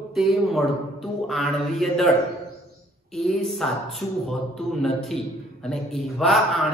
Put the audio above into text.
તે મળતું આણ્વીય દળ એ સાચું હોતું નથી અને એવા.